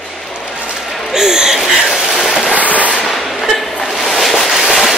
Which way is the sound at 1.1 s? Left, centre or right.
Centre.